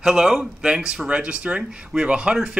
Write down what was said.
Hello, thanks for registering. We have 150